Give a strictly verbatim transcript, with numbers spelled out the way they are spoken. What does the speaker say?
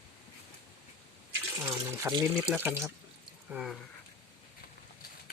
อ่าหนึ่งพันนิดๆแล้วกันครับ อ่า